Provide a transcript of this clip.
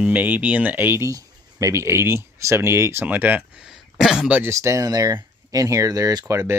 Maybe in the 80, maybe 80, 78, something like that. But just standing there in here, there is quite a bit.